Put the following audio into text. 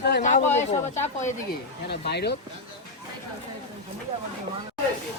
চাপো, সবাই চাপো এদিকে, হ্যাঁ বাইরে।